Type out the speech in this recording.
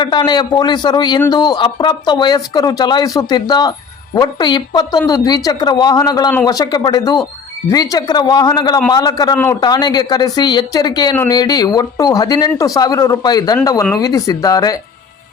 ಠಾಣೆಯ ಪೊಲೀಸರು ಇಂದು ಅಪ್ರಾಪ್ತ ವಯಸ್ಕರು ಚಲಾಯಿಸುತ್ತಿದ್ದ ಒಟ್ಟು 21 ದ್ವಿಚಕ್ರ ವಾಹನಗಳನ್ನು ವಶಕ್ಕೆ ಪಡೆದು, ದ್ವಿಚಕ್ರ ವಾಹನಗಳ ಮಾಲಕರನ್ನು ಠಾಣೆಗೆ ಕರೆಸಿ ಎಚ್ಚರಿಕೆಯನ್ನು ನೀಡಿ ಒಟ್ಟು 18,000 ರೂಪಾಯಿ ದಂಡವನ್ನು ವಿಧಿಸಿದ್ದಾರೆ.